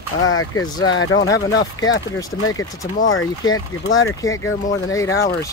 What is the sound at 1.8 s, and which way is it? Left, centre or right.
Speech, left.